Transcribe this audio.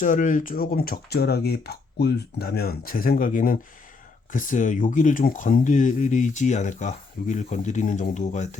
숫자를 조금 적절하게 바꾼다면 제 생각에는 글쎄요, 여기를 좀 건드리지 않을까. 여기를 건드리는 정도가.